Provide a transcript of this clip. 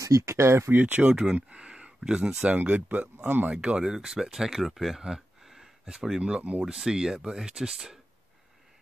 Care for your children, which doesn't sound good, but oh my god, it looks spectacular up here. There's probably a lot more to see yet, but it's just